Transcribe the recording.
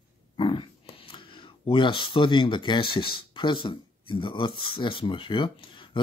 We are studying the gases present in the Earth's atmosphere.